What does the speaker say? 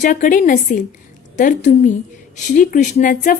तुमच्याकडे नसेल तर तुम्ही श्रीकृष्णाचा.